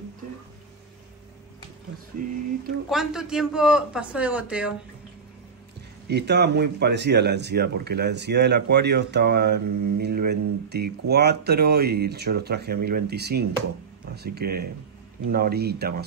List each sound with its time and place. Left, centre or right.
2.9 s a man's voice: centre
6.0 s speech: right